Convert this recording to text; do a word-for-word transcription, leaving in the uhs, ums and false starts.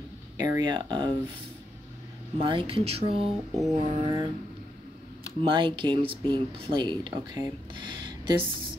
area of mind control or mind games being played, okay? This